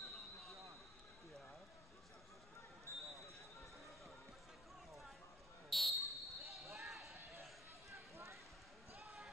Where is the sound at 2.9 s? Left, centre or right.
Left.